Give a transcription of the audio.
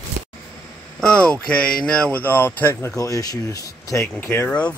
Okay, now with all technical issues taken care of,